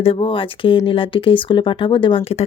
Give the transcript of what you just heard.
দেবো। আজকে নীলাদ্রিকে স্কুলে পাঠাবো, দেবাঙ্কিতা।